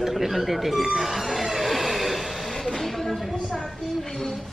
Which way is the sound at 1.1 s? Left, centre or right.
Centre.